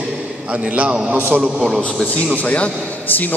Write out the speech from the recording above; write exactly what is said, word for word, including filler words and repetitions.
Anhelado, no solo por los vecinos allá, sino